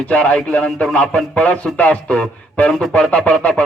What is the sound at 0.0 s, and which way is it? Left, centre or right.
A man's voice, left.